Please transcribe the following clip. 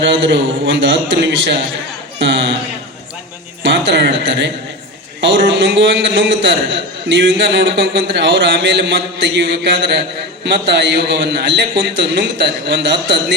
ಯಾರಾದರೂ ಒಂದು 10 ನಿಮಿಷ ಮಾತನಾಡ್ತಾರೆ. ಅವರು ನುಂಗುವಂಗ ನುಂಗುತ್ತಾರೆ. ನೀವು ಹಿಂಗ ನೋಡ್ಕೊಂಡ್ ಕುಂತ್ರೆ ಅವ್ರು ಆಮೇಲೆ ಮತ್ತೆ ತೆಗಿಬೇಕಾದ್ರೆ ಮತ್ತೆ ಆ ಯೋಗವನ್ನು ಅಲ್ಲೇ ಕುಂತು ನುಂಗ್ತಾರೆ ಒಂದು 10-15.